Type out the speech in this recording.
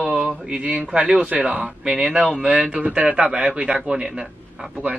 已经快6岁了啊。每年呢，我们都是带着大白回家过年的啊，不管。